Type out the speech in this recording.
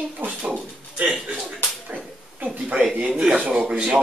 Impostori. Tutti i preti, e mica solo quelli.